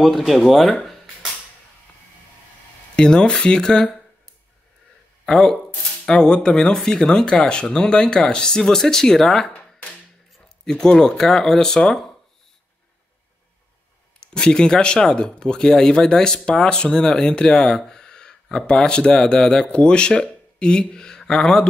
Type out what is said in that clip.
Outra aqui agora. E não fica. A outra também não fica, não encaixa, não dá encaixe. Se você tirar e colocar, olha só, fica encaixado, porque aí vai dar espaço, né, entre a parte da coxa e a armadura.